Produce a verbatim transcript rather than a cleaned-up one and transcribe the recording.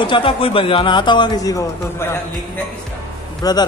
सोचा था कोई बजाना आता होगा किसी को, तो सोचा ब्रदर।